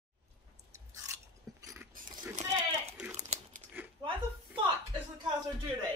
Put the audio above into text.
Why the fuck is the car so dirty?